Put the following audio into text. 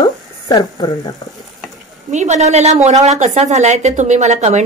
सर्व करून दाखवते. मी बनवलेला मोरावळा कसा झालाय ते तुम्ही मला कमेंट.